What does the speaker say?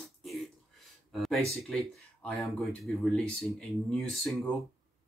Basically, I am going to be releasing a new single.